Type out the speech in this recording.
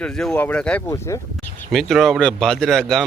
જેવું આપણે કાપ્યું છે. મિત્રો, આપણે ભાદરા ગામ.